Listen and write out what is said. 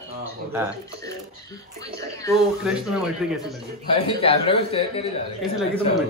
हाँ। तो क्रिश, तुम्हें वर्टरी कैसी लगी? भाई कैमरा को शेयर करे जा रहे हैं। कैसी लगी तुम्हें?